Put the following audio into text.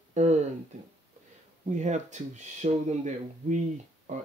earn them. We have to show them that we are